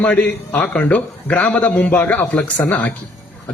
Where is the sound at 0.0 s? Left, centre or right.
Left.